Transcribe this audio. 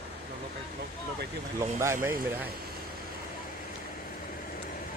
เราไปเที่ยวไหม ลงได้ไหมไม่ได้